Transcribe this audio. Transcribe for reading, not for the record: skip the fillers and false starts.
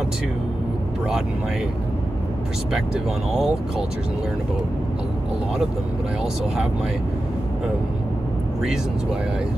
To broaden my perspective on all cultures and learn about a lot of them, but I also have my reasons why I